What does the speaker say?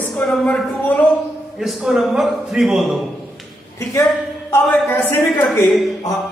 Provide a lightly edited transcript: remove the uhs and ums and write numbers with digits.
इसको नंबर 2 बोलो, इसको नंबर 3 बोल दो, ठीक है। अब कैसे भी करके।